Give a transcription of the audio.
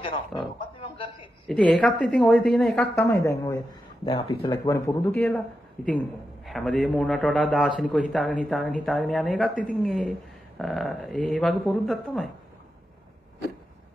ඔව්. ඉතින් ඒකත් ඉතින් ඔය තියෙන එකක් තමයි. දැන් ඔය දැන් අපි ඉස්සෙල්ලා කිව්වනේ පුරුදු කියලා. ඉතින් හැමදේම ඕනට වඩා දාර්ශනිකව හිතාගෙන හිතාගෙන හිතාගෙන යන එකත් ඉතින් ඒ වගේ පුරුද්දක් තමයි.